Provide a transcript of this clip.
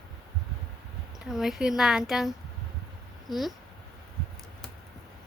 ทำไมคือนานจัง หืม